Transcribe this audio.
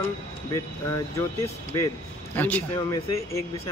ज्योतिष, वेद, इन विषयों में से एक विषय।